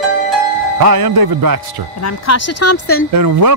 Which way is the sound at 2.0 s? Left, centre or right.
Left.